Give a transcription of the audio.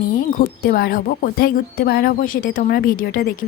নিয়ে ঘুরতে বার হবো। কোথায় ঘুরতে বার হবো সেটা তোমরা ভিডিওটা দেখে।